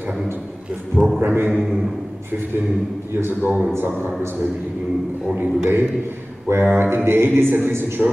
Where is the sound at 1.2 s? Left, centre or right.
Right.